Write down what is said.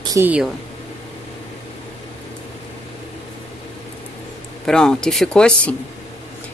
Aqui, ó. Pronto, e ficou assim.